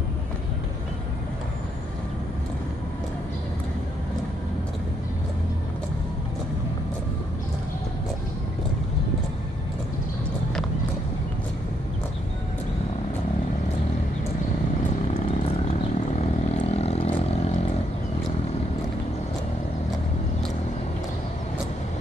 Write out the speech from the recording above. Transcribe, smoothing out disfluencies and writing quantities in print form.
(no speech)